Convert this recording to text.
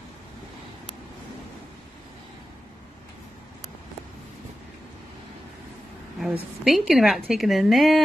I was thinking about taking a nap.